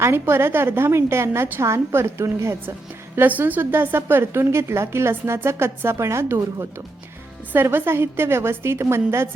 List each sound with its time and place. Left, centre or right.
0.0 s a woman's voice: right
3.2 s a woman's voice: right